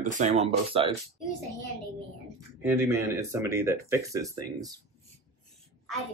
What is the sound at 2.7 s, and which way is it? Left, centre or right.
Speech, centre.